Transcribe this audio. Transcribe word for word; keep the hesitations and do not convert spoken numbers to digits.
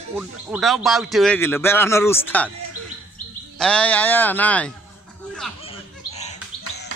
ওটাও বাউটে হয়ে গেল বেড়ানোর উস্তাদ। এই আয়া নাই।